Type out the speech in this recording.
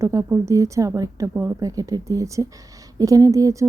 কাপড় দিয়েছে, আবার একটা বড় প্যাকেটের দিয়েছে। এখানে দিয়েছে।